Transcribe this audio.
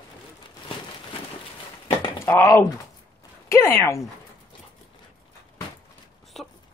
Oh! Get down! Stop.